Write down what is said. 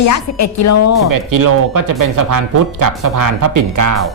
ระยะ 11 กิโล 11 กิโลก็จะเป็นสะพานพุทธกับสะพานพระปิ่นเกล้า